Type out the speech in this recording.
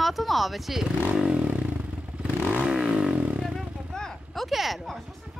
Moto nova, Ti. Quer mesmo comprar? Eu quero. Ó, se você